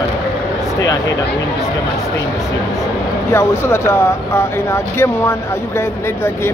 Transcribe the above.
Stay ahead and win this game and stay in the series. Yeah, we saw that in game one, you guys led the game.